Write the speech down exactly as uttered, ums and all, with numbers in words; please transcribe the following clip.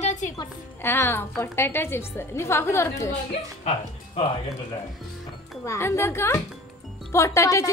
ആ potato chips. ഇനി ഫാഹു തുറക്ക്. എന്തൊക്കെ പൊട്ടാറ്റോ?